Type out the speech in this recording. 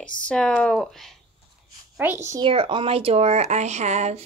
So right here on my door, I have